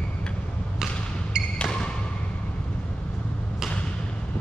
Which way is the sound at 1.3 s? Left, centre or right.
Centre.